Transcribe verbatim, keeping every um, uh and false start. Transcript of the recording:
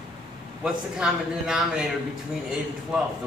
What's the common denominator between eight and twelve?